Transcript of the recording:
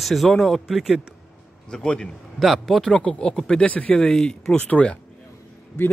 Sezonu otprilike Za godine. Da, potrebno oko 50.000 i plus struja. Vi